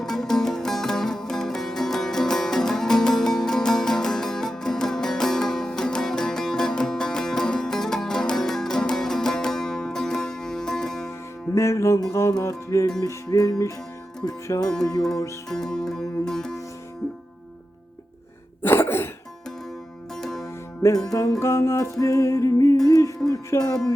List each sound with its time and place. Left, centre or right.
0.0 s music: centre
11.5 s music: left
12.4 s speech: left
15.4 s music: centre
18.6 s cough: left
20.1 s music: centre
20.4 s music: left
22.8 s speech: left